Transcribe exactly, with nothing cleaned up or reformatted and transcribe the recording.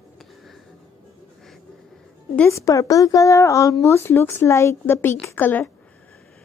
This purple color almost looks like the pink color.